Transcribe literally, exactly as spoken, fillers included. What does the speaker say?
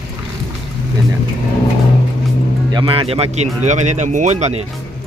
เนี่ยเนี่ย เดี๋ยวมาเดี๋ยวมากินเหลือไปนิดเดียวม้วนป่ะเนี่ย